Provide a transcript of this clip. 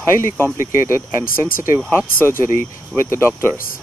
Highly complicated and sensitive heart surgery with the doctors.